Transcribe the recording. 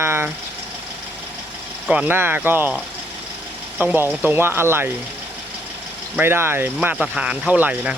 ก่อนหน้าก็ ต้องบอกตรงว่าอะไร ไม่ได้มาตรฐานเท่าไหร่นะ